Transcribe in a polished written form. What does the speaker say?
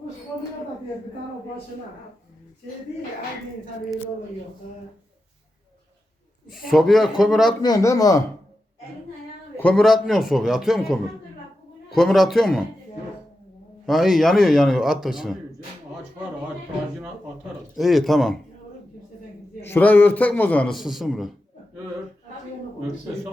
Kuş konuyor da diyor bir tane başına. Şey değil, aynı insan öyle oluyor. Ha. Sobaya kömür atmıyorsun değil mi ha? Kömür atmıyorsun sobaya. Atıyor mu kömür? Kömür atıyor mu? Ha iyi, yanıyor yanıyor. Attık içine. Ağaç var, ağacına atarız. İyi tamam. Yavrum kimseden kimseye Şurayı örtek mi o zaman, ısınsın burası. Ört. Örtse.